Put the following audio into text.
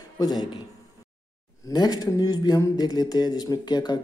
हो जाएगी। Next news भी हम देख लेते हैं जिसमें क्या कहा।